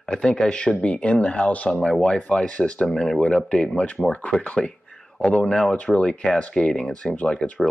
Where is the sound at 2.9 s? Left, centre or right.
Centre.